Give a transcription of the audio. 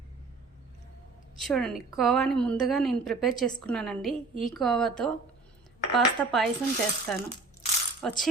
చూడండి, కోవాని ముందుగా నేను ప్రిపేర్ చేసుకున్నానండి. ఈ కోవాతో పాస్తా పాయసం చేస్తాను. వచ్చి.